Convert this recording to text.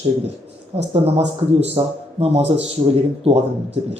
Hasta namaz kılıyorsa namazda surelerin dualarını unutabilir.